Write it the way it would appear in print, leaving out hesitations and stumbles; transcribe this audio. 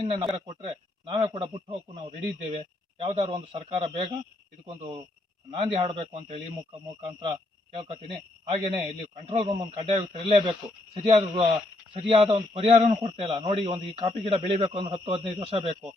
ಕೊಟ್ಟರೆ ನಾವೇ ಕೂಡ ಬಿಟ್ಟು ಹೋಗಕ್ಕೂ ನಾವು ರೆಡಿ ಇದ್ದೇವೆ. ಯಾವ್ದಾದ್ರು ಒಂದು ಸರ್ಕಾರ ಬೇಗ ಇದಕ್ಕೊಂದು ನಾಂದಿ ಹಾಡಬೇಕು ಅಂತೇಳಿ ಮುಖಾಂತರ ಕೇಳ್ಕೊತೀನಿ. ಹಾಗೇನೆ ಇಲ್ಲಿ ಕಂಟ್ರೋಲ್ ರೂಮ್ ಒಂದು ಕಡ್ಡಾಯ ತೆರಲೇಬೇಕು. ಸರಿಯಾದ ಒಂದು ಪರಿಹಾರನೂ ಕೊಡ್ತಾ ಇಲ್ಲ. ನೋಡಿ, ಒಂದು ಈ ಕಾಫಿ ಗಿಡ ಬೆಳಿಬೇಕು ಅಂದ್ರೆ 10-15 ವರ್ಷ ಬೇಕು.